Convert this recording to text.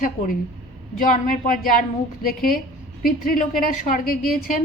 করি। জন্মের পর যার মুখ দেখে পিতৃলোকেরা স্বর্গে গিয়েছেন।